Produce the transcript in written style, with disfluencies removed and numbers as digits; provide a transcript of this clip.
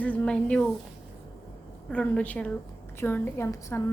This is my new రెండు చెల్లు. చూడండి ఎంత సన్న.